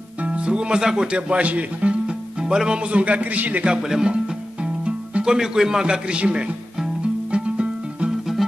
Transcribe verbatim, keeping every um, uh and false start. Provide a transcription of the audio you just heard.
Suruku masa k'o tɛ baasi ye, n balimamuso, n ka kirisi le ka gwɛlɛn ma, komi ko i ma n ka kirisi mɛn.